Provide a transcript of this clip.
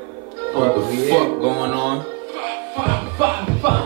What the fuck going on?